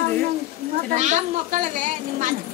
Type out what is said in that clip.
ನಾವು ಮಕ್ಕಳವೇ ನಿಮ್ಮ.